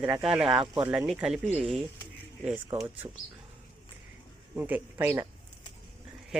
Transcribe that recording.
రకాల ఆకుకూరలన్నీ కలిపి వేసుకోవచ్చు. ఇంతే పైన.